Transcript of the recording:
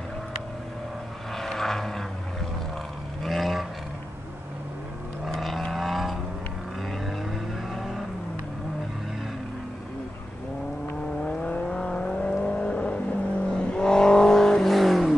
(no speech)